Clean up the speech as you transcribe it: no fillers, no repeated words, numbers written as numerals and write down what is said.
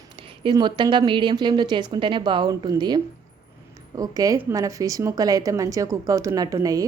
ఇది మొత్తంగా మీడియం ఫ్లేమ్లో చేసుకుంటేనే బాగుంటుంది. ఓకే, మన ఫిష్ ముక్కలు అయితే మంచిగా కుక్ అవుతున్నట్టున్నాయి.